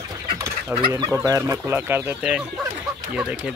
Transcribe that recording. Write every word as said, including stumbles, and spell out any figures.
अभी इनको बाहर में खुला कर देते हैं। ये देखिए।